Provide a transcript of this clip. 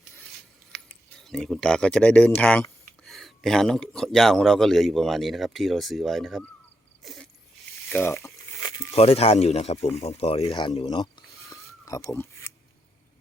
นี่คุณตาก็จะได้เดินทาง ไปหาน้องหญ้าของเราก็เหลืออยู่ประมาณนี้นะครับ ที่เราซื้อไว้นะครับ ก็ พอได้ทานอยู่นะครับ ผมพอได้ทานอยู่เนาะ ครับผม